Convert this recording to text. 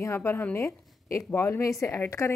यहाँ पर हमने एक बाउल में इसे ऐड करेंगे।